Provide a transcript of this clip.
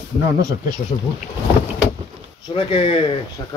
No, no es el queso, es el bulto. Solo hay que sacar.